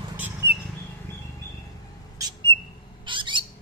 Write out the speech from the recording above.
(no speech)